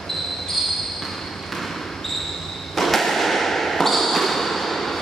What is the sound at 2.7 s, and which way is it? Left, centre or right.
Basketball bounce, centre.